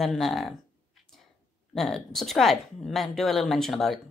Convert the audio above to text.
Then subscribe, do a little mention about it.